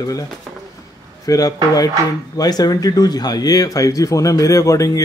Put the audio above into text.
Available है। फिर आपको Y72 जी, हाँ ये 5G phone है, मेरे अकॉर्डिंग।